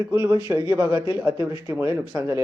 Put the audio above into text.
कुल व शेळगी भागातील अतिवृष्टीमुळे नुकसान झाले.